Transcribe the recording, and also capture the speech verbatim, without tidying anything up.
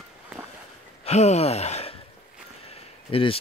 It is